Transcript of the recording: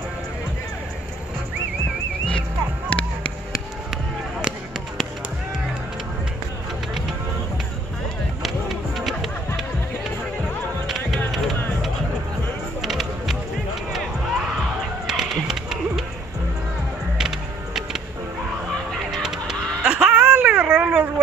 ¡Ah! Le agarraron los huevos.